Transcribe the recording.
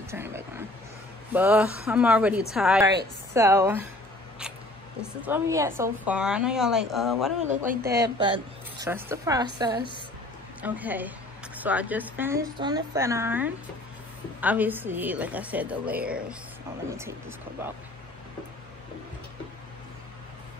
Turn it back on. But I'm already tired. All right, so this is what we got so far. I know y'all like, oh, why do it look like that? But trust the process. Okay, so I just finished on the flat iron. Obviously, like I said, the layers. Oh, let me take this clip out.